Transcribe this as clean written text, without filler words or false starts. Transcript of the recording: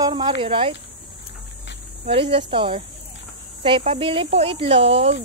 Mario, right? Where is the store? Say, pabili po itlog.